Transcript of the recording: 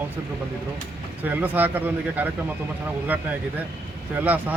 Councillor ಬಂದಿದ್ದರು. So ಎಲ್ಲರ ಸಹಕಾರದೊಂದಿಗೆ ಕಾರ್ಯಕ್ರಮ ತುಂಬ ಚೆನ್ನಾಗಿ ಉದ್ಘಾಟನೆ ಆಗಿದೆ. ಸೊ ಎಲ್ಲ ಸಹ.